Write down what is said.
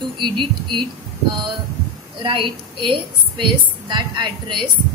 To edit it, write a space that address.